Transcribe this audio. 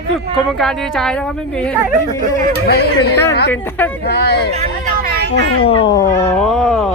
คนบังการดีใจนะครับไม่มี ตื่นเต้นตื่นเต้น ใช่ โอ้โห